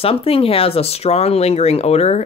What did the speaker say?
Something has a strong lingering odor.